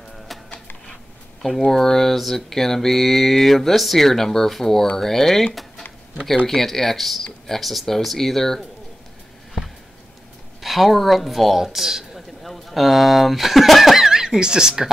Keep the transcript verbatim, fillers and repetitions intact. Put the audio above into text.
Or is it gonna be this here number four, eh? Okay, we can't ac- access those either. Power Up Vault. Um, he's describing.